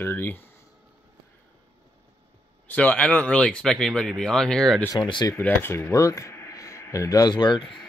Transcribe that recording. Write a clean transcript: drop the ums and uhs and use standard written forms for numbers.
30. So I don't really expect anybody to be on here. I just want to see if it actually work, and it does work.